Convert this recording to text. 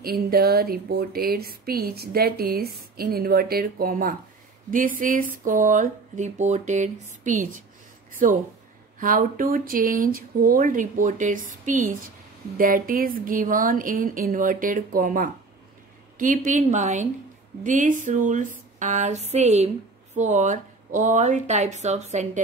In the reported speech, that is in inverted comma. This is called reported speech. So, how to change whole reported speech that is given in inverted comma? Keep in mind, these rules are same for all types of sentences.